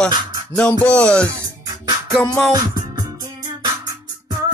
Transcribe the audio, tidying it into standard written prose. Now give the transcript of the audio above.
Numbers. Come on.